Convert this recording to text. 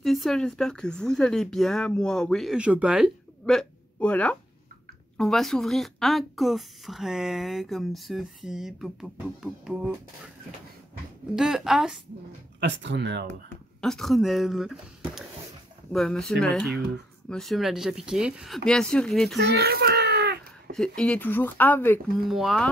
Seul, j'espère que vous allez bien. Moi, oui, je baille. Mais voilà. On va s'ouvrir un coffret comme ceci. De Astronelle. Astronelle. Ouais, monsieur me l'a déjà piqué. Bien sûr, il est toujours avec moi.